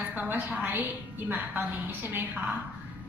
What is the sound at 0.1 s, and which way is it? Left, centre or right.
A woman's voice, right.